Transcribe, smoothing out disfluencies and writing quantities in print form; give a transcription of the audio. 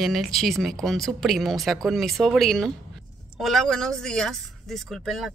En el chisme con su primo, o sea, con mi sobrino. Hola, buenos días. Disculpen la